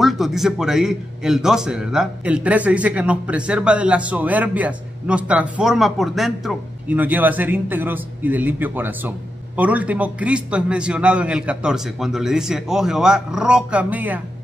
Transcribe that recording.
Dice por ahí el 12, ¿verdad? El 13 dice que nos preserva de las soberbias, nos transforma por dentro y nos lleva a ser íntegros y de limpio corazón. Por último, Cristo es mencionado en el 14, cuando le dice: oh Jehová, roca mía.